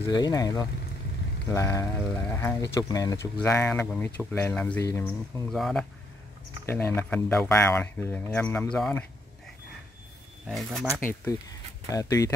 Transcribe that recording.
Dưới này thôi là hai cái trục này là trục ra, nó còn cái trục này làm gì thì mình cũng không rõ đó. Cái này là phần đầu vào này thì em nắm rõ này. Đấy, các bác thì tùy theo.